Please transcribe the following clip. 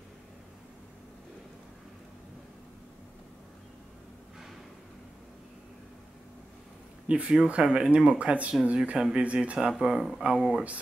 If you have any more questions, you can visit our website.